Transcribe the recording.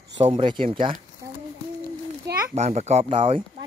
សូមព្រះជាម្ចាស់បានប្រកបដោយ